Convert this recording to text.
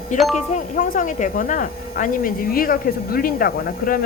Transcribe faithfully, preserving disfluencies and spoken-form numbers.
이렇게 생- 형성이 되거나 아니면 이제 위에가 계속 눌린다거나 그러면.